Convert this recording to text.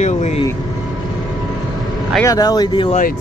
I got LED lights.